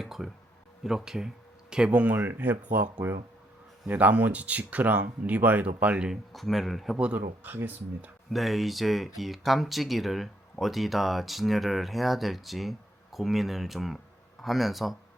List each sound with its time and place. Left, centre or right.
0.0 s speech: centre
1.7 s speech: centre
2.1 s speech: right
6.1 s speech: centre
6.9 s speech: centre
7.4 s speech: right
8.3 s speech: centre